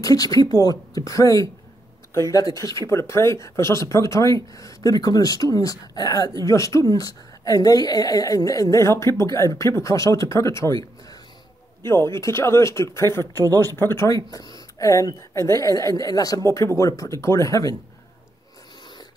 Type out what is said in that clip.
Teach people to pray, because you have to teach people to pray for souls to purgatory. They become the students, your students, and they help people cross over to purgatory. You know, you teach others to pray for those to purgatory, and lots of more people go to heaven.